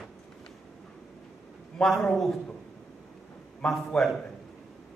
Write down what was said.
Más robusto, más fuerte.